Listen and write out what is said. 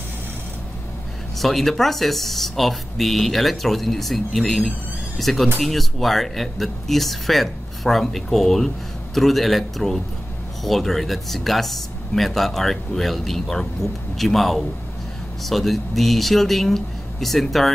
So in the process of the electrode is a continuous wire that is fed from a coal through the electrode holder. That's gas metal arc welding or GMAW. So the shielding is entirely